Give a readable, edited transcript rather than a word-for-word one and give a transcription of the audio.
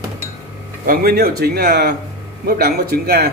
Và nguyên liệu chính là mướp đắng và trứng gà.